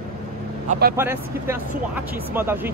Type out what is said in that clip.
Rapaz, parece que tem a SWAT em cima da gente.